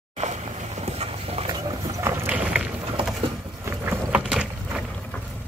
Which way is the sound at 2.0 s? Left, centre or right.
Right.